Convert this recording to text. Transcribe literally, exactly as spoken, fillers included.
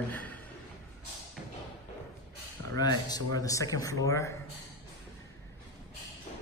All right, so we're on the second floor.